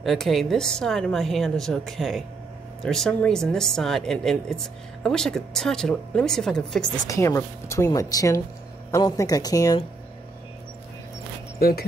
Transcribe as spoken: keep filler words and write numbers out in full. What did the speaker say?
Okay, this side of my hand is okay. There's some reason this side, and, and it's, I wish I could touch it. Let me see if I can fix this camera between my chin. I don't think I can. Okay.